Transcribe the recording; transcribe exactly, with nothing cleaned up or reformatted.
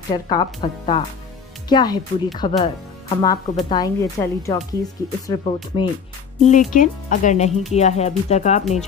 का पत्ता। क्या है पूरी खबर, हम आपको बताएंगे टेली टॉकीज की इस रिपोर्ट में। लेकिन अगर नहीं किया है अभी तक आपने।